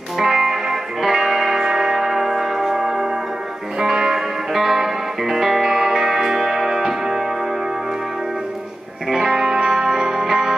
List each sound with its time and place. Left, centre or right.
0.2 s music: centre
9.1 s music: centre